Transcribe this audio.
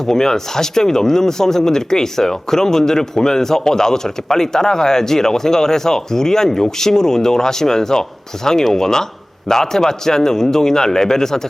보면 40점이 넘는 수험생분들이 꽤 있어요. 그런 분들을 보면서 나도 저렇게 빨리 따라가야지 라고 생각을 해서 무리한 욕심으로 운동을 하시면서 부상이 오거나 나한테 맞지 않는 운동이나 레벨을 선택.